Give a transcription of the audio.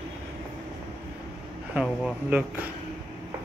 Oh, wow, look.